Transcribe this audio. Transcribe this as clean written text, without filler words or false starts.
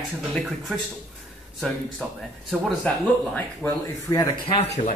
Of the liquid crystal. So you can stop there. So what does that look like? Well, if we had a calculator,